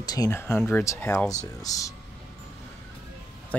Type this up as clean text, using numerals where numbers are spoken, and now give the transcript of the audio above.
1800s houses. I think